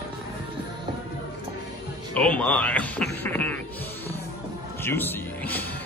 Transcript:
Oh my. Juicy.